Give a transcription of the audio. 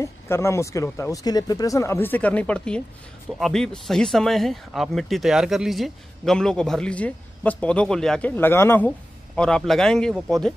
करना मुश्किल होता है। उसके लिए प्रिपरेशन अभी से करनी पड़ती है। तो अभी सही समय है, आप मिट्टी तैयार कर लीजिए, गमलों को भर लीजिए, बस पौधों को ले आके लगाना हो और आप लगाएंगे वो पौधे।